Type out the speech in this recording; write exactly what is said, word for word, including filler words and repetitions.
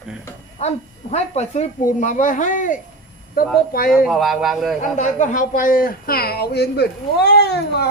อันให้ไปซื้อปูนมาไว้ให้ ก็บ่ไป พ่อวางวางเลย อันใดก็เฮาไปหาเอาเองเบิดโอ้ยว่า